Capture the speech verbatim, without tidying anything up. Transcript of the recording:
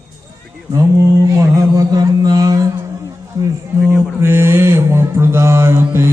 নমো মহাবদান্যায় Krishna প্রেম প্রদায়তে।